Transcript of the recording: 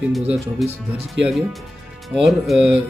3/2024 दर्ज किया गया और।